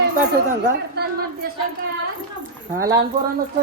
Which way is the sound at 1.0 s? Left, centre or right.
Right.